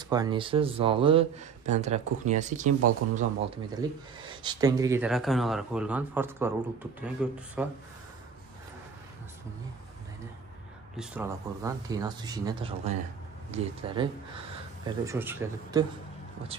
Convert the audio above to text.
Спальня si, zali, bu yon taraf кухня si, keyin balkonimiz ham 6 metrlik. Eshikdan kirganda раковина lar qo'yilgan, fartuklar urilib turibdi, ko'rib tursa. Lyustralar qo'yilgan, keyin освещение tashalgan diyetlari. Bu yerda uchuvchilar turibdi. Ochib.